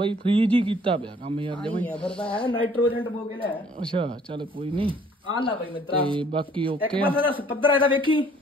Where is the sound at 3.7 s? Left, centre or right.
Centre.